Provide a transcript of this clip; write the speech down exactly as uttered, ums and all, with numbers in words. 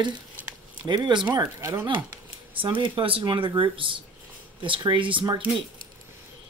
Maybe it was Mark. I don't know. Somebody posted in one of the groups this crazy smoked meat.